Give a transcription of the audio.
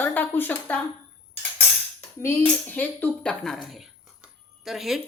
टाकू शकता. मी हे तूप टाकणार आहे. तर हे.